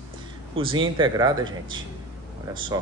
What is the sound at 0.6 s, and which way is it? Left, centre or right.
Speech, centre.